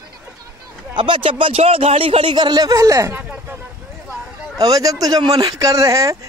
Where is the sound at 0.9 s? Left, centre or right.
Right.